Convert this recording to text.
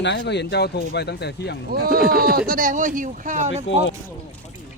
ไหนก็เห็นเจ้าโทรไปตั้งแต่เที่ยง โอ้แสดงว่าหิวข้าว อย่าไป นะ โกหก